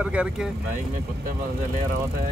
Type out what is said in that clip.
करके। बाइक में कुत्ते मजे ले रहा होता है।